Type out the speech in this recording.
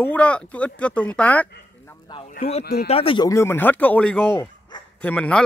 Chú đó, chú ít có tương tác. Chú ít tương tác, ví dụ như mình hết cái oligo thì mình nói.